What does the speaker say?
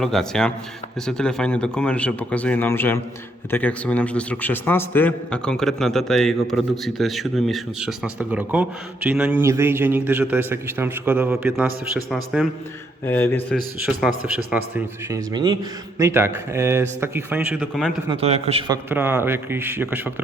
Homologacja. To jest o tyle fajny dokument, że pokazuje nam, że tak jak wspominam, że to jest rok 16, a konkretna data jego produkcji to jest 7 miesiąc 16 roku, czyli no nie wyjdzie nigdy, że to jest jakiś tam przykładowo 15 w 16, więc to jest 16 w 16, nic się nie zmieni. No i tak, z takich fajniejszych dokumentów, no to jakaś faktura.